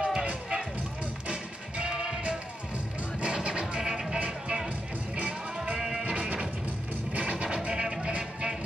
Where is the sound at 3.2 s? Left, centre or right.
Right.